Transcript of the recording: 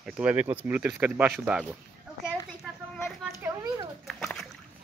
Aí tu vai ver quantos minutos ele fica debaixo d'água. Eu quero tentar pelo menos bater um minuto.